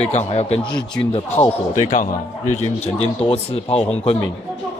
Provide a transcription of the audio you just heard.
对抗，还要跟日军的炮火对抗啊！日军曾经多次炮轰昆明。